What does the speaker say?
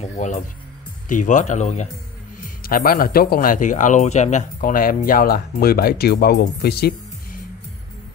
Một gọi là tì vết ra luôn nha. Hai bác nào chốt con này thì alo cho em nha. Con này em giao là 17 triệu bao gồm phí ship.